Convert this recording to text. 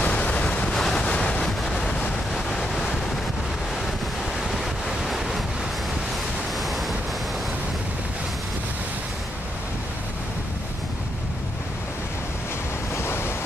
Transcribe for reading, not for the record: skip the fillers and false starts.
(no speech)